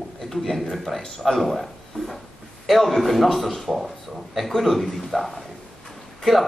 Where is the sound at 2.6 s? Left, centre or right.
Centre.